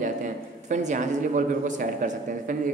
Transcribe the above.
जाते हैं। फ्रेंड्स यहाँ से वॉलपेपर को सेट कर सकते हैं। फ्रेंड्स।